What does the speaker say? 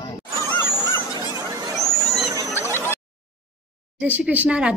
Jai Shri Krishna.